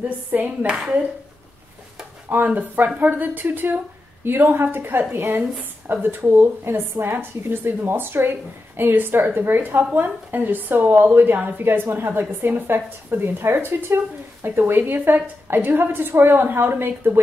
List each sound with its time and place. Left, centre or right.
0.0 s a woman's voice: right
0.7 s speech: right
2.2 s a woman's voice: right
11.6 s a woman's voice: right